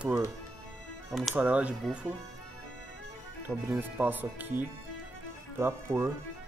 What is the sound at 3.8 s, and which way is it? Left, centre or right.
Speech, right.